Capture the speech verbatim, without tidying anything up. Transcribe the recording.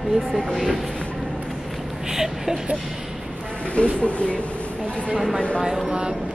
Basically, basically, I just had my bio lab.